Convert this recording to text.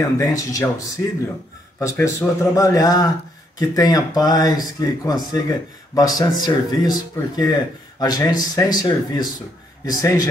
Independente de auxílio, para as pessoas trabalhar, que tenha paz, que consiga bastante serviço, porque a gente sem serviço e sem